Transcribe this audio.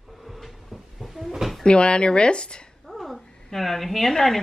You want it on your wrist? Oh. You want it on your hand or on your